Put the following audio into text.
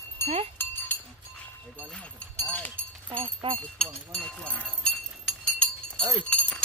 ฮะ ไปก่อนเลย ไป ไป ไป รถพ่วง ไปก่อน รถพ่วง เอ้ย